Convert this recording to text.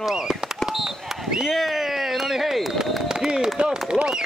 No. Jee, no niin hei. Kiitos.